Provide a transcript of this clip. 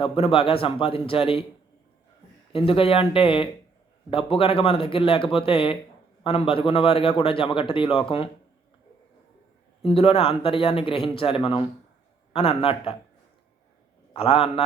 డబ్బును బాగా సంపాదించాలి. ఎందుకయ్యా అంటే డబ్బు కనుక మన దగ్గర లేకపోతే మనం బతుకున్నవారుగా కూడా జమకట్టదు ఈ లోకం. ఇందులోనే ఆంతర్యాన్ని గ్రహించాలి మనం అని అన్నట్ట. అలా అన్న.